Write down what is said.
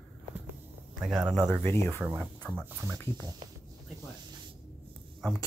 I got another video for my people. Like what? I'm